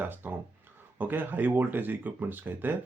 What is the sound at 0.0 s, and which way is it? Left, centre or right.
Speech, right.